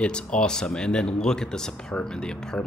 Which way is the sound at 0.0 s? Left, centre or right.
Centre.